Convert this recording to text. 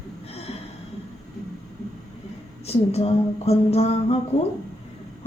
진짜 권장하고.